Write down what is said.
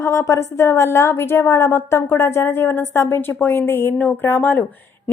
పరిస్థితుల వల్ల విజయవాడ మొత్తం కూడా జనజీవనం స్తంభించిపోయింది. ఎన్నో గ్రామాలు.